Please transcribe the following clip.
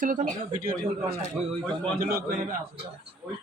ছিল তাহলে?